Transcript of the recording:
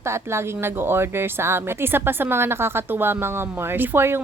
At laging nag-order sa amin. At isa pa sa mga nakakatuwa, mga Mars, before yung